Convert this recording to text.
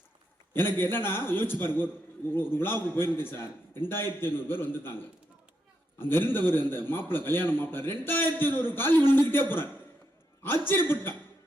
எனக்கு என்னன்னா யோசிச்சு பாருங்க, ஒரு விழாவுக்கு போயிருந்தேன் சார், 2500 பேர் வந்துட்டாங்க. அங்க இருந்தவர் அந்த மாப்பிள்ளை, கல்யாண மாப்பிள்ளை 2500 காலி விழுந்துகிட்டே போறார். ஆச்சரியப்பட்டான்.